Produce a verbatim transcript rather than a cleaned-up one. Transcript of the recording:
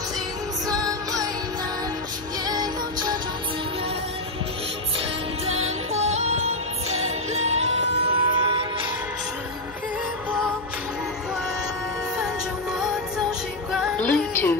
心酸为难，也要假装自愿。惨淡或灿烂，春雨我不管，反正我总习惯。 Bluetooth.